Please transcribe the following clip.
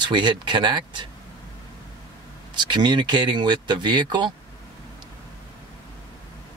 We hit connect. It's communicating with the vehicle.